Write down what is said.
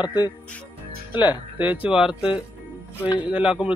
വാർത്ത് അല്ലേ, തേച്ച് വാർത്ത് ഇതെല്ലാം ആക്കുമ്പോൾ.